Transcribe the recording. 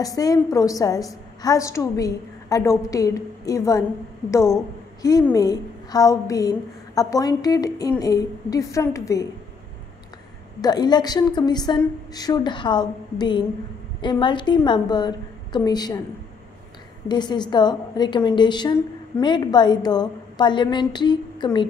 The same process has to be adopted even though he may have been appointed in a different way. The Election Commission should have been a multi-member commission. This is the recommendation made by the Parliamentary Committee.